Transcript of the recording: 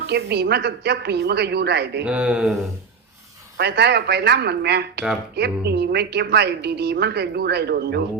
เก็บดีมันก็จักปีมันก็อยู่ได้เด้ เออ ไปไสเอาไปนำมันแหม ครับ เก็บดีไม่เก็บไว้ดีๆ มันก็อยู่ได้โดนอยู่ โอ้